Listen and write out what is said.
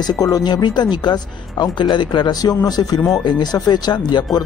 Colonias británicas, aunque la declaración no se firmó en esa fecha, de acuerdo.